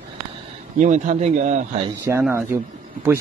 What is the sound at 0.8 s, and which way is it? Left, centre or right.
Speech, right.